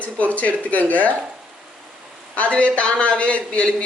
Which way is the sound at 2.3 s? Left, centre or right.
Left.